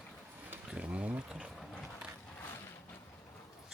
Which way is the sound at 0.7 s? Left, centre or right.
Right.